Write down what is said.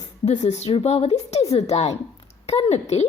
This is Rupavathi's teaser time. கன்னத்தில்.